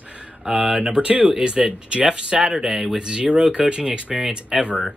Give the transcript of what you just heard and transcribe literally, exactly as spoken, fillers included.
Uh, number two is that Jeff Saturday, with zero coaching experience ever,